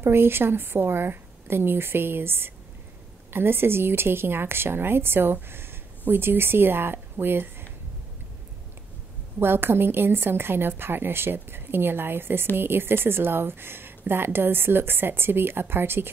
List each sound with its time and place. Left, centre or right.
0.0 s a woman's voice: right
9.4 s a woman's voice: right